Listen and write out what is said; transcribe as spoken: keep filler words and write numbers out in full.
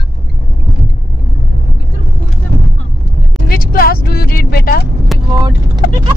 In which class do you read, beta? God.